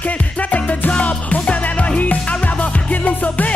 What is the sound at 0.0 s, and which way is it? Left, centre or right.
Music, left.